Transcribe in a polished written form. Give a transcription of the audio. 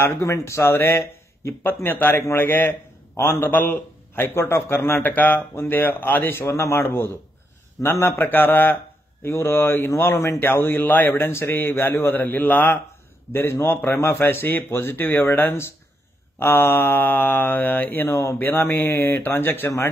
Arguments ಆದರೆ 20ನೇ ತಾರೀಕಿನೊಳಗೆ honourable high court of Karnataka ಒಂದೇ ಆದೇಶವನ್ನು ಮಾಡಬಹುದು. ನನ್ನ ಪ್ರಕಾರ ಇವರು ಇನ್ವಾಲ್ವ್ಮೆಂಟ್ ಯಾವುದೂ ಇಲ್ಲ, ಎವಿಡೆನ್ಸರಿ value ಅದರಲ್ಲಿಲ್ಲ. There is no prima facie positive evidence. ಏನು ಬೇನಾಮಿ ಟ್ರಾನ್ಸಾಕ್ಷನ್ ಮಾಡಿ.